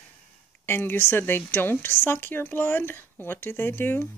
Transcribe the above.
And you said they don't suck your blood? What do they do?